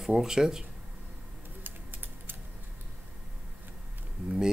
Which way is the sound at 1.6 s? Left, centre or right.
Right.